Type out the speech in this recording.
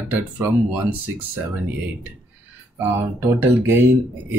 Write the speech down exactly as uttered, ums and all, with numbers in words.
Started from one six seven eight. Uh, total gain.